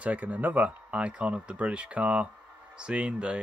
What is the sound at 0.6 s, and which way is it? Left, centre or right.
Speech, right.